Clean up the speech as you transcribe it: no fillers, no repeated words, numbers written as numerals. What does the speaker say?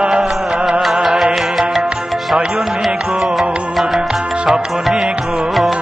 শয়নে গৌর স্বপনে গৌর।